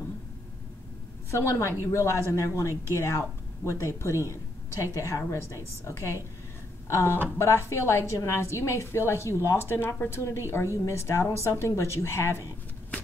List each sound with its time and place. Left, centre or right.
1.3 s a woman's voice: left